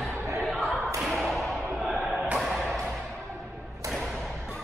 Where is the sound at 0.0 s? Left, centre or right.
Right.